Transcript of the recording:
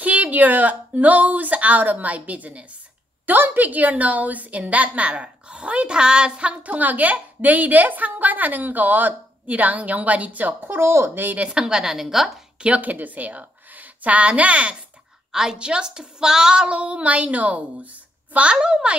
Keep your nose out of my business. Don't pick your nose in that matter. 거의 다 상통하게 내 일에 상관하는 것이랑 연관 있죠. 코로 내 일에 상관하는 것 기억해 두세요. 자, next. I just follow my nose. Follow my